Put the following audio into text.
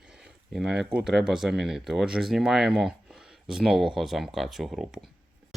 І на яку треба замінити. Отже, знімаємо з нового замка цю групу.